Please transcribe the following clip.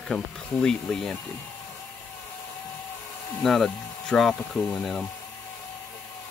Completely empty. Not a drop of coolant in them.